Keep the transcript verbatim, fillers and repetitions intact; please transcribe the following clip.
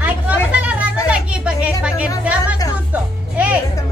Ay, vamos a agarrarnos de aquí para que, para que sea más justo. ¡Ey!